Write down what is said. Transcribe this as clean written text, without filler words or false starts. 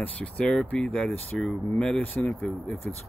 That's through therapy. That is through medicine if it's